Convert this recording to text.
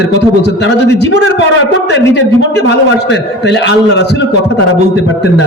কথা বলছেন, তারা যদি জীবনের পরোয়া করতেন, নিজের জীবনকে ভালোবাসতেন, তাহলে আল্লাহ রাসূলের কথা তারা বলতে পারতেন না।